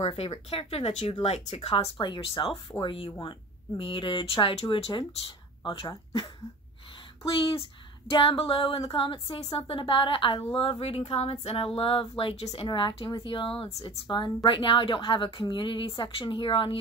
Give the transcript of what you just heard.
Or a favorite character that you'd like to cosplay yourself, or you want me to try to attempt, I'll try. Please, down below in the comments, say something about it. I love reading comments and I love like just interacting with y'all. It's fun. Right now I don't have a community section here on